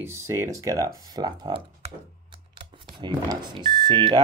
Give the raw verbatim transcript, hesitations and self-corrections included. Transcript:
See, let's get that flap up so you can actually see that.